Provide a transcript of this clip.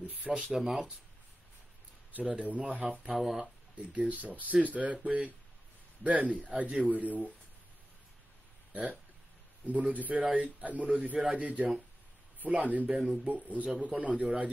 We flush them out so that they will not have power against us. Since tó yẹ pé bẹ́ẹ̀ ni ajé wèrè wo ẹ níbo ló ti fẹ́ rájé jẹun? Fúlàní ń bẹ́nu gbó, òun sọ pé kọ́lọ́n jẹ́ ọ̀rájé.